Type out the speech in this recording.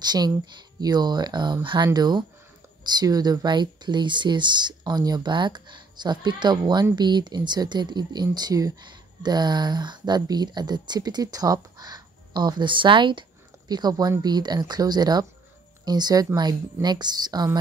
Your handle to the right places on your bag. So I've picked up one bead, inserted it into that bead at the tippity top of the side, pick up one bead and close it up, insert my next my